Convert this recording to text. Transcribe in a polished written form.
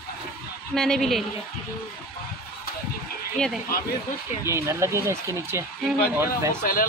मैंने भी ले लिया। ये देखो, ये इनर लगेगा इसके नीचे और।